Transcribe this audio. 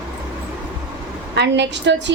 and next వచ్చి